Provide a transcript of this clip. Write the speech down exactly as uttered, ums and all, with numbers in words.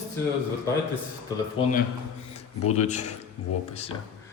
Звертайтесь, телефони будуть в описі.